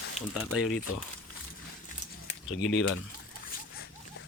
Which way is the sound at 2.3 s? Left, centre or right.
Left.